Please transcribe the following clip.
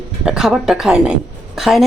খাবারটা খায় নাই।